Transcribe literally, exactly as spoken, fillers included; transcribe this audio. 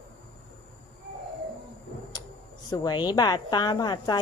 สวยบาดตาบาดใจ